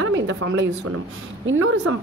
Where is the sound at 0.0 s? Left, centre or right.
Right.